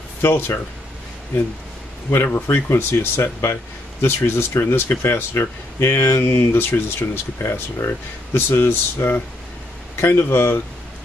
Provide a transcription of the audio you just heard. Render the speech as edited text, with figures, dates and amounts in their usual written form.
Filter in whatever frequency is set by this resistor and this capacitor and this resistor and this capacitor. This is kind of a